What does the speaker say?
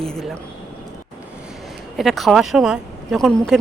দিয়ে দিলাম। এটা খাওয়ার সময় যখন মুখের